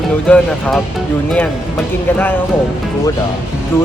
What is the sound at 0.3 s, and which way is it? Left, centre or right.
Speech, centre.